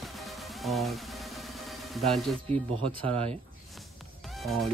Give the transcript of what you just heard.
और ब्रांचेस भी बहुत सारा है। और।